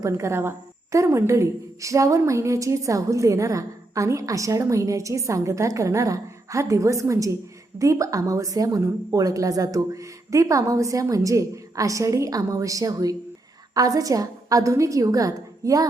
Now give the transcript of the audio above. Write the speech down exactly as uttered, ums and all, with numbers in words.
पण करावा. तर मंडळी, श्रावण महिन्याची चाहूल देणारा आणि आषाढ महिन्याची सांगता करणारा हा दिवस म्हणजे दीप अमावस्या म्हणून ओळखला जातो. दीप अमावस्या म्हणजे आषाढी अमावस्या होय. आजच्या आधुनिक युगात या.